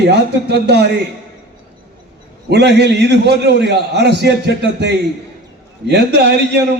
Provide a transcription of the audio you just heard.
யாத்து தந்தாரே. உலகில் இது போன்ற ஒரு அரசியல் சட்டத்தை எந்த அறிஞனும்.